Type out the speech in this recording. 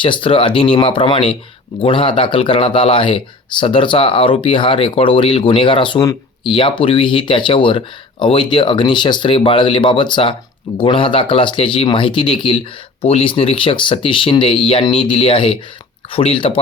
शस्त्र अधिनियमाप्रमाणे गुन्हा दाखल करण्यात आला आहे. सदरचा आरोपी हा रेकॉर्डवरील गुन्हेगार असून यापूर्वीही त्याच्यावर अवैध अग्निशस्त्रे बाळगलेबाबतचा गुन्हा दाखल असल्याची माहिती देखील पोलीस निरीक्षक सतीश शिंदे यांनी दिली आहे. पुढील तपास.